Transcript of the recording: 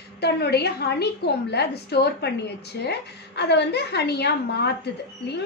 தன்னுடைய ஹனி கோம்பில் அது ஸ்டோர் பண்ணி வச்சு அதை வந்து ஹனியாக மாற்றுது.